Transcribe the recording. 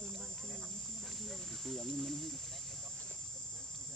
គូយ៉ាងនេះមិន។